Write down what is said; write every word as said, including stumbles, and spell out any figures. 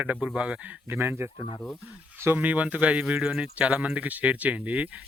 డబ్బులు బాగా డిమాండ్ చేస్తున్నారు. సో మీ వంతుగా ఈ వీడియోని చాలామందికి షేర్ చేయండి.